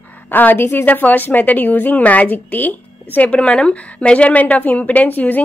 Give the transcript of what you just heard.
This is the first method using magic tee. So ఇప్పుడు మనం measurement of impedance using